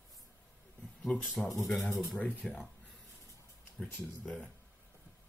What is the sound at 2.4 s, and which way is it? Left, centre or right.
Speech, centre.